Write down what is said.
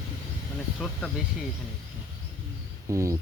মানে স্রোতটা বেশি এখানে। হুম।